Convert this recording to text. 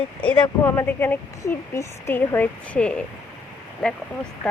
এই দেখো আমাদের এখানে কি বৃষ্টি হয়েছে, দেখো অবস্থা।